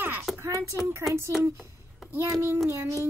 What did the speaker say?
Crunching, crunching, yummy, yummy.